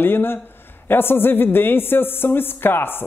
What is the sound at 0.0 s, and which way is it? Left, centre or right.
Speech, left.